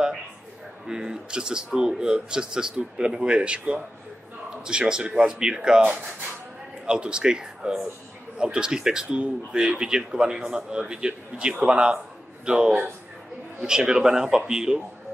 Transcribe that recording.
Přes cestu preběhuje Ježko, což je vlastně taková sbírka autorských textů vydírkovaná do ručně vyrobeného papíru.